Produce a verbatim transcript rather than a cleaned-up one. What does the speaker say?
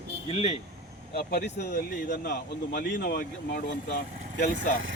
ಇಲ್ಲಿ ಆ, ಪರಿಸರದಲ್ಲಿ ಇದನ್ನು ಒಂದು ಮಲಿನವಾಗಿ ಮಾಡುವಂಥ ಕೆಲಸ.